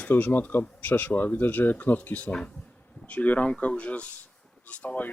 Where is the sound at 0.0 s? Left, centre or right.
Left.